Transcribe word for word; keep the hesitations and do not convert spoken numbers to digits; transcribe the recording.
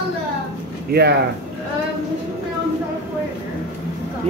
Yeah. Um,